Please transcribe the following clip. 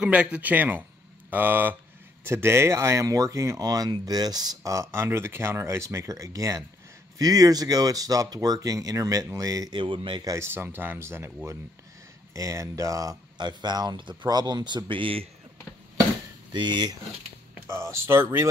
Welcome back to the channel. Today I am working on this under-the-counter ice maker again. A few years ago it stopped working intermittently. It would make ice sometimes, then it wouldn't. And I found the problem to be the start relay.